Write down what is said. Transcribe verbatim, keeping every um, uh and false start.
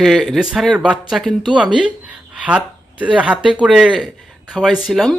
রেসারের বাচ্চা কিন্তু আমি হাত হাতে করে খাওয়াইছিলাম।